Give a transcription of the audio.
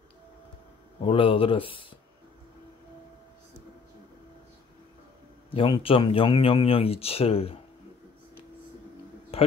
Wallet address 0.00027.